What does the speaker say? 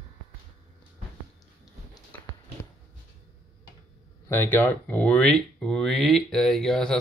There you go. There you go.